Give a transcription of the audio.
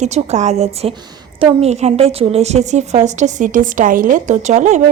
কিছু কাজ আছে। তো আমি এখানটায় চলে এসেছি ফার্স্টে সিটি স্টাইলে। তো চলো এবার।